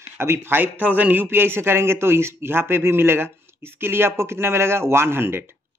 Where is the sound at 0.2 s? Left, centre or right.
Right.